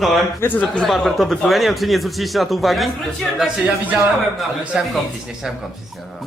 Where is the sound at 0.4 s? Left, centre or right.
Left.